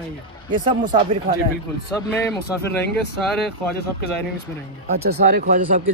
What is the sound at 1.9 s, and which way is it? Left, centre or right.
Speech, centre.